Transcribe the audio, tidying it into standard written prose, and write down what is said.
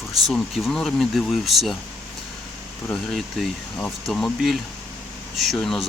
Форсунки в нормі, дивився. Прогрітий автомобіль. Щойно.